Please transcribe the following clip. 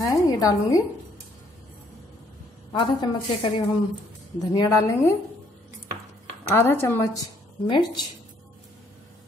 है ये डालूंगी। आधा चम्मच के करीब हम धनिया डालेंगे, आधा चम्मच मिर्च।